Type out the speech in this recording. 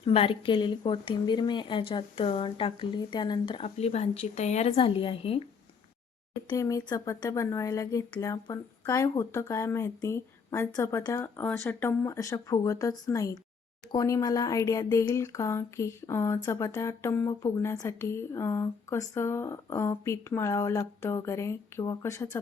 बारीक केलेली कोथिंबीर मी याच्यात टाकली. त्यानंतर आपली भाजी तयार झाली आहे. इथे मी चपात्या बनवायला घेतल्या, पण काय होतं काय माहिती, माझ्या चपात्या अशा टम्म अशा फुगतच नाहीत. कोणी मला आयडिया देईल का की चपात्या टम्म फुगण्यासाठी कसं पीठ मळावं लागतं वगैरे किंवा कशा.